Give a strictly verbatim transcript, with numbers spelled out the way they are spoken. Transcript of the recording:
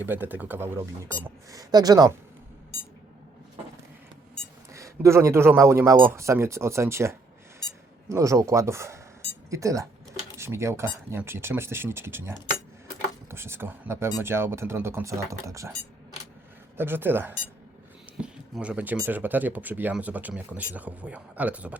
Nie będę tego kawału robił nikomu. Także no. Dużo, niedużo, mało, nie mało. Sami ocencie. Dużo układów. I tyle. Śmigiełka. Nie wiem, czy nie trzymać te silniczki, czy nie. To wszystko na pewno działa, bo ten dron do końca latał, także. Także tyle. Może będziemy też baterię poprzebijamy, zobaczymy, jak one się zachowują. Ale to zobaczymy.